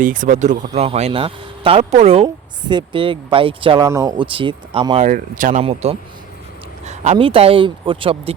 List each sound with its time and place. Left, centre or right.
0.0 s speech: right
5.0 s speech: right